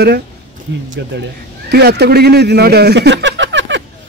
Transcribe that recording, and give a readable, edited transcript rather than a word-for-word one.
रे. गदड्या. तू आत्ता कुठे गेली होती ना?